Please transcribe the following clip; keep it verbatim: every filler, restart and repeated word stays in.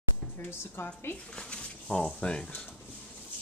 Here's the coffee. Oh, thanks.